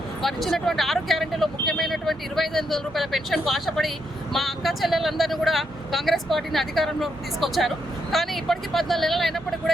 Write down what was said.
వారు ఇచ్చినటువంటి 6 గ్యారంటీలో ముఖ్యమైనటువంటి 2500 రూపాయల పెన్షన్కు ఆశపడి మా అక్క చెల్లెలందరినీ కూడా కాంగ్రెస్ పార్టీని అధికారంలోకి తీసుకొచ్చారు. కానీ ఇప్పటికీ 14 నెలలు అయినప్పటికీ కూడా.